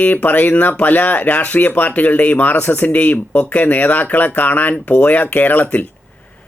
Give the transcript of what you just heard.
പറയുന്ന പല രാഷ്ട്രീയ പാർട്ടികളുടെയും RSSന്റെയും ഒക്കെ നേതാക്കളെ കാണാൻ പോയ കേരളത്തിൽ.